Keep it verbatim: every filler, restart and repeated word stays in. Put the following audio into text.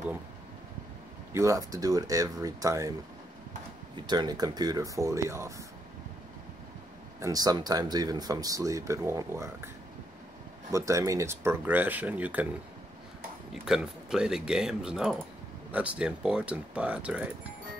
You'll have to do it every time you turn the computer fully off. And sometimes even from sleep it won't work. But I mean, it's progression. You can you can play the games now. That's the important part, right?